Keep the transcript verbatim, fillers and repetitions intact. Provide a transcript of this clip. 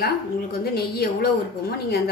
உங்களுக்கு வந்து நெய் எவ்வளோ விருப்பமோ நீங்கள் அந்த